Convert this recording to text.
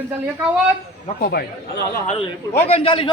51 લખો ભાઈ. 39.